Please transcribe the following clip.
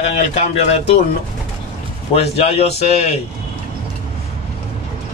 Hagan el cambio de turno, pues ya yo sé.